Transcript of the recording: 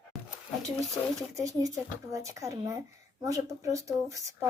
Oczywiście, jeśli ktoś nie chce kupować karmy, może po prostu w